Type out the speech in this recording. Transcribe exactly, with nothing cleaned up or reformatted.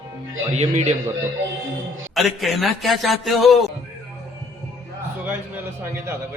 और ये मीडियम कर दो. अरे, कहना क्या चाहते हो? सो गाईज, मी याला सांगितलं आता.